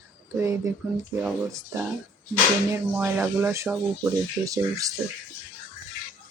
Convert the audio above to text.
তো এই দেখুন কি অবস্থা, ড্রেনের ময়লাগুলো সব উপরে ভেসে উঠছে।